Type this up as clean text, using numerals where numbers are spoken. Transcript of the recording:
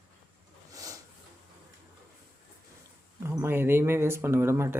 அம்மா எதையுமே வேஸ்ட் பண்ண விட மாட்டார்.